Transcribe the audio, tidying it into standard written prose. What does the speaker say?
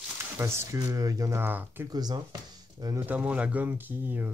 Parce qu'il y en a quelques-uns, notamment la gomme qui